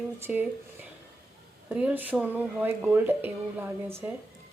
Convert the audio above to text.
છે રિયલ સોનું હોય, ગોલ્ડ એવું લાગે છે.